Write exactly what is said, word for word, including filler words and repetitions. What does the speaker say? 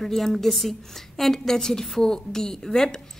Already, I'm guessing. And that's it for the web.